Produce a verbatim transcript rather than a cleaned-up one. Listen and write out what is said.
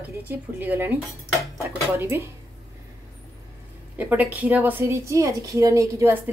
ରଖିଦେଇଛି, ଫୁଲିଗଲାଣି, ତାକୁ କରିବି। ଏପଟେ କ୍ଷୀର ବସେଇ ଦେଇଛି। ଆଜି କ୍ଷୀର ନେଇକି ଯେଉଁ ଆସିଥିଲେ।